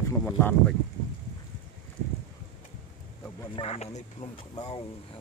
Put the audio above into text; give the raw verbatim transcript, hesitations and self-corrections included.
ភ្នំអន្លានវិញ ទៅបនណានេះភ្នំខ្នង។